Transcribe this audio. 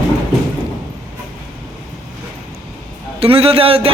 তুমি তো।